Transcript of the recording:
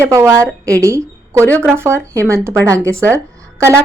Pawar AD, choreographer Hemant Bhadange sir, कला.